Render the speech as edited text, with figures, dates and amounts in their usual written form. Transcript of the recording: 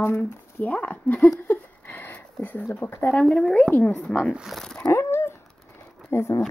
Yeah. This is the book that I'm going to be reading this month, apparently. Doesn't look